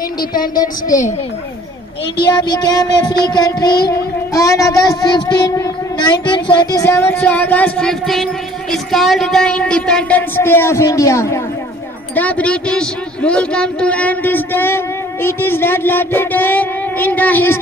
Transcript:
Independence Day. India became a free country on August 15, 1947. So August 15 is called the Independence Day of India. The British rule come to end this day. It is red letter day in the history.